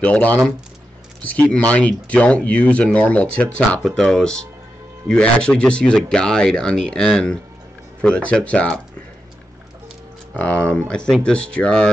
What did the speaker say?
Build on them. Just keep in mind you don't use a normal TipTop with those. You actually just use a guide on the end for the TipTop. I think this jar